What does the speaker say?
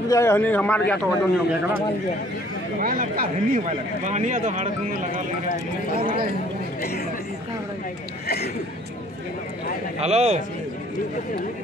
हनी हमार गया तो वजन हो गया कना। हनी तो हाड़ को लगा लेंगे। हेलो।